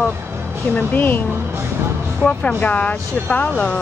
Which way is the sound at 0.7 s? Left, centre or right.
Left.